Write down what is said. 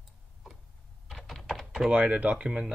Provide a document